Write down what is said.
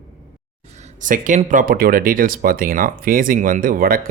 Second ப்ராப்பர்ட்டியோட details பார்த்தீங்கன்னா facing வந்து வடக்கு.